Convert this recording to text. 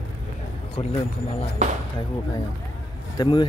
ຄົນເລີ່ມເຂົ້າມາຫຼາຍແລ້ວ ຖ່າຍຮູບຖ່າຍຫຍັງ ແຕ່ມື້